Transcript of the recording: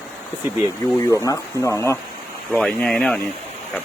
คือสิเบรกอยู่อยู่หรอกนะพี่น้องเนาะ ลอยไงแนวนี้ครับ